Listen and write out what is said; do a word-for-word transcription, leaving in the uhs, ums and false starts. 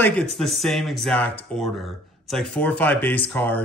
Like it's the same exact order. It's like four or five base cards.